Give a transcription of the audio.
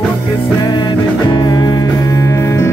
One can stand again.